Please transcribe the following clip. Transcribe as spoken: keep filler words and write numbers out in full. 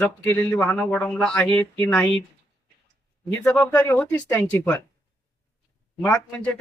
जप्त केलेली वाहनं गोडाऊनला आहेत की नाहीत, ही जबाबदारी होतीच त्यांची. पण मुळात म्हणजे.